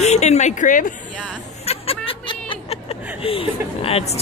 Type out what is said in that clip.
In my crib? Yeah. That's